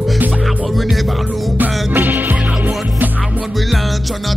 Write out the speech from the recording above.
Forward, we never look back. Forward, forward, we launch on a.